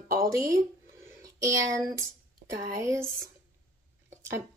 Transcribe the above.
Aldi. And guys,